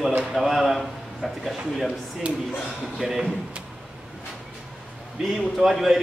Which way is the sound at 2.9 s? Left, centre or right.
Centre.